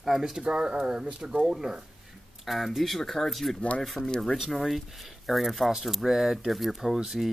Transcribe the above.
Mr. Goldner, these are the cards you had wanted from me originally. Arian Foster Red, Devier Posey,